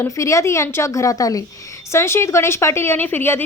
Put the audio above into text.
फिर्यादी यांच्या घरात आले. संशयित गणेश पाटील यांनी फिर्यादी.